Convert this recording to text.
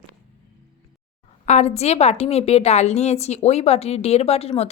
আর যে বাটি মেপে ডাল নিয়েছি ওই বাটির 1.5 বাটির মতো।